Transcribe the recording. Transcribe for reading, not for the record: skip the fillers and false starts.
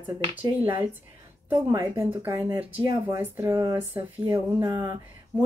De ceilalți, tocmai pentru ca energia voastră să fie una mult